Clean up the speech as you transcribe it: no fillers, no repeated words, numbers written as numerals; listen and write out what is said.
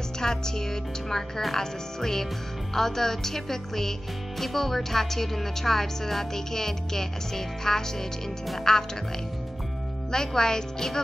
Tattooed to mark her as asleep, although typically people were tattooed in the tribe so that they could get a safe passage into the afterlife. Likewise, Eva.